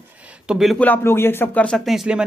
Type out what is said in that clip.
तो बिल्कुल आप लोग ये सब कर सकते हैं, इसलिए मैंने।